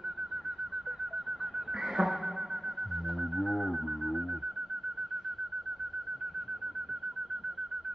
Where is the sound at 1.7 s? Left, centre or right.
Centre.